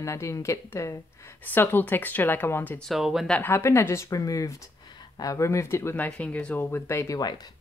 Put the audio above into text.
And I didn't get the subtle texture like I wanted. So when that happened, I just removed it with my fingers or with baby wipe.